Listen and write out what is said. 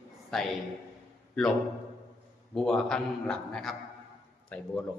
ใส่ หลบ บัวข้างหลังนะครับ ใส่บัวหลบ